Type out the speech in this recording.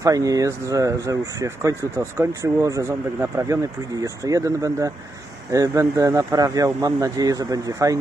Fajnie jest, że już się w końcu to skończyło, że ząbek naprawiony, później jeszcze jeden będę naprawiał. Mam nadzieję, że będzie fajnie.